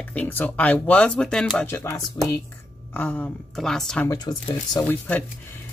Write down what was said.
Thing. So I was within budget last week, the last time, which was good. So we put